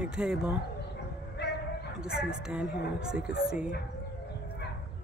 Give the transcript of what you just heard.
Table. I'm just gonna stand here so you can see.